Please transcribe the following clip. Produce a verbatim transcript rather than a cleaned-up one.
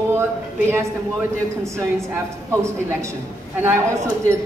We asked them what were their concerns after post-election. And I also did.